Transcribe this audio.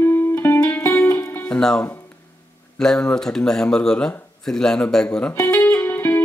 Now 11बाट 13मा hammer गरेर फेरि लाइनमा ब्याक भएर।